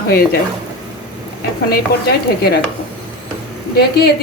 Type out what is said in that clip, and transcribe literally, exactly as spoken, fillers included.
হয়ে যায়। এখন এই পর্যায়ে ঢেকে রাখবো। ঢেকে।